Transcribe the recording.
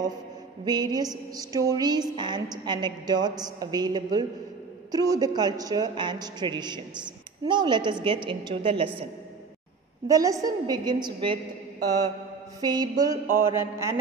Of various stories and anecdotes available through the culture and traditions. Now let us get into the lesson. The lesson begins with a fable or an